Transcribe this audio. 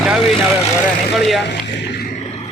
આવીને હવે ઘરે નીકળ્યા.